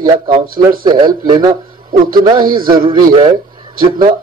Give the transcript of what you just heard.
या काउंसलर से हेल्प लेना उतना ही जरूरी है जितना।